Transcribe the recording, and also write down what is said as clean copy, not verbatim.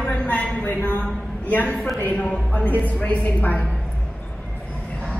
Ironman winner Jan Frodeno on his racing bike.